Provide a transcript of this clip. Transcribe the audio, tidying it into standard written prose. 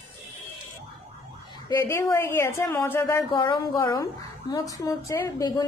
Ready হয়ে গিয়েছে মজাদার গরম গরম মুচমুচে বেগুন।